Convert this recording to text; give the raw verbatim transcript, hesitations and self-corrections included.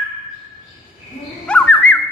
(no speech)